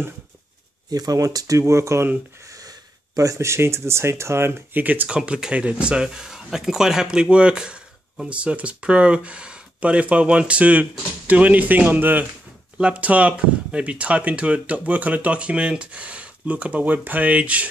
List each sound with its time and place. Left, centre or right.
0.8 s speech: right
2.4 s a sound: right
3.3 s speech: right
5.1 s speech: centre